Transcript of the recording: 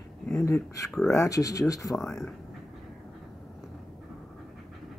And it scratches just fine.